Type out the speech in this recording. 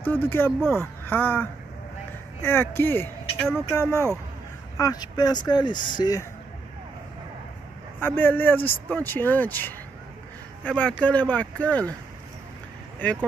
Tudo que é bom, é aqui, é no canal Arte Pesca LC. A beleza estonteante. É bacana, é bacana. É.